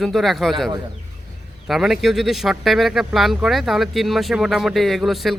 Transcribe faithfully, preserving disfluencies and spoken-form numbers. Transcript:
পর্যন্ত রাখাও যাবে। তার মানে কেউ যদি শর্ট টাইমের একটা প্ল্যান করে, তাহলে তিন মাসে মোটামুটি এগুলো সেল।